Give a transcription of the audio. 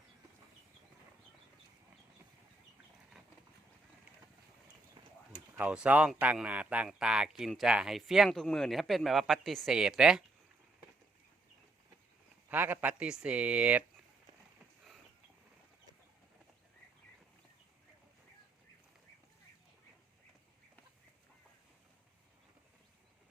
ข้าวซองตั้งหน้าตั้งตากินจ้า ให้เฟียงทุกมื้อนี่ ถ้าเป็นแบบว่าปฏิเสธเด้ พากันปฏิเสธ